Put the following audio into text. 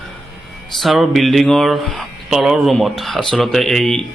ছাৰৰ বিল্ডিঙৰ তলৰ ৰুমত আচলতে এই।